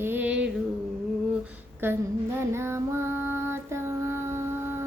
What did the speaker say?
ಕೇಳು ಕಂದನ ಮಾತಾ.